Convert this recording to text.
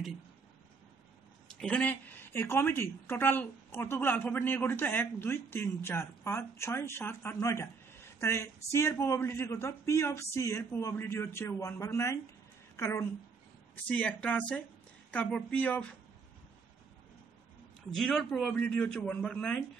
এখানে এই committee total কতগুলো আলফাবেট নিয়ে গঠিত? 1, 2, 3, 4, 5, 6, 7, 8, 9টা। তাহলে সি এর প্রবাবিলিটি কত? P of C এর প্রবাবিলিটি হচ্ছে 1/9, কারণ সি একটা আছে। তারপর পি অফ জিরোর প্রবাবিলিটি হচ্ছে 1/9।